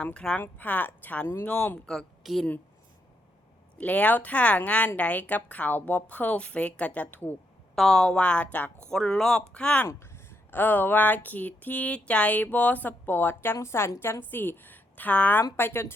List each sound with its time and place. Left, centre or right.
0.0 s a woman's voice: centre
2.2 s a woman's voice: centre
3.8 s speech: left
7.8 s a woman's voice: centre
8.9 s a woman's voice: centre
9.5 s a woman's voice: centre
9.8 s speech: left